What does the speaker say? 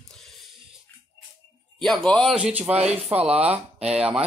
E agora a gente vai falar a mais